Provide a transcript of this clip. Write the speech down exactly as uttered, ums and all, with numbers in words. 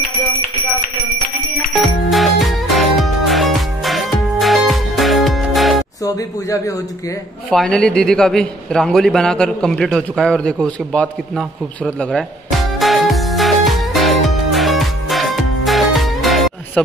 सो अभी पूजा भी हो चुकी है। फाइनली दीदी का भी रंगोली बनाकर कंप्लीट हो चुका है और देखो उसके बाद कितना खूबसूरत लग रहा है। सब।